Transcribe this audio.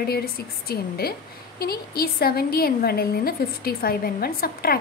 ഒരു 60 ഉണ്ട്. ഇനി ഈ 70 N1-ൽ നിന്ന് 55 N1 subtract.